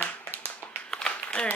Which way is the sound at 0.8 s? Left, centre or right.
Centre.